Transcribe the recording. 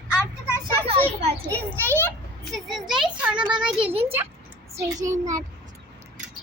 Arkadaşlar siz izleyin. Siz izleyin, sonra bana gelince söyleyin.